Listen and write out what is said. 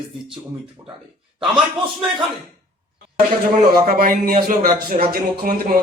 দিচ্ছে অমিত কোটালে। তা আমার প্রশ্ন এখানে, সরকার যখন ওয়াকফ আইন নিয়ে আসলো, রাজ্যের মুখ্যমন্ত্রী।